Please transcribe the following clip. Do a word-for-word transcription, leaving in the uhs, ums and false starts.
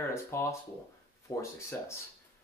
As possible for success.